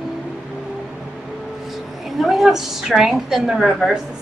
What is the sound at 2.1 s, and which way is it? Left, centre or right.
A woman's voice, centre.